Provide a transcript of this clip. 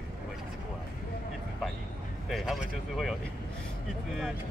会一直过来，一直反应，对，他们就是会有一直。